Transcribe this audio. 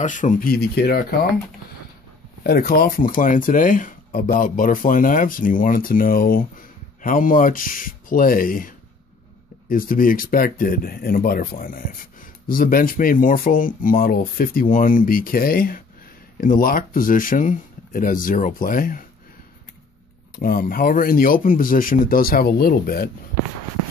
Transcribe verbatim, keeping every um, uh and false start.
Josh from P V K dot com. I had a call from a client today about butterfly knives, and he wanted to know how much play is to be expected in a butterfly knife. This is a Benchmade Morpho Model fifty-one B K. In the locked position, it has zero play. Um, however, in the open position, it does have a little bit.